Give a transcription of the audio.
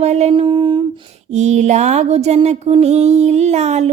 ఈలాగు జనకుని ఇల్లాలు.